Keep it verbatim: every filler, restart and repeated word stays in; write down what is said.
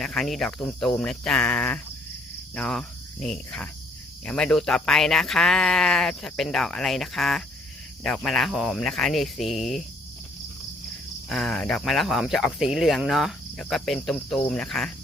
นะคะ นี่ดอกตูมๆนะจ๊ะ เนาะนี่ค่ะเดี๋ยวมาดูต่อไปนะคะ จะเป็นดอกอะไรนะคะ ดอกมะละหอมนะคะ นี่สี อ่าดอกมะละหอมจะออกสีเหลืองเนาะแล้วก็เป็นตุมๆนะคะ